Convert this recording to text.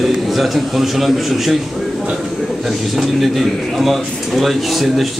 Zaten konuşulan birçok şey herkesin dinlediği ama olayı kişiselleştirmek.